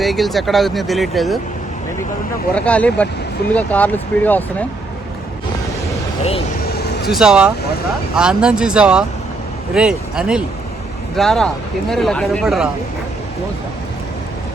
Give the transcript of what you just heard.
Vehicles ఎక్కడ ఆగుతున్నాయో తెలియట్లేదు. ఉరకాలి, but ఫుల్గా కార్లు స్పీడ్గా వస్తున్నాయి. చూసావా ఆ అందం చూసావా? రే అనిల్ రారా, కెమెరాలో కనపడరా.